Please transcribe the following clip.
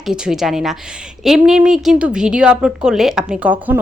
কিছুই জানি না। এমনি এমনি কিন্তু ভিডিও আপলোড করলে আপনি কখনো